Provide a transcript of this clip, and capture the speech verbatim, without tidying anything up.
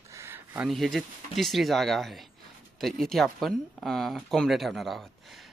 आणि हे जे तिसरी जागा आहे, तर इथे आपण अ, कोंबड्या ठेवणार आहोत.